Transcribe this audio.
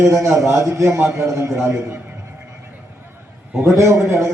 విధంగా రాజకీయం మాట్లాడడానికి రాలేదు. ఒకటే ఒకటి.